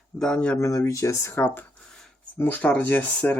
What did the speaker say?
Danie, a mianowicie schab w musztardzie z serem.